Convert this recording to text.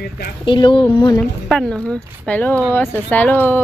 Ib lub muag nab paj no, pais lauj, xav xaiv lauj.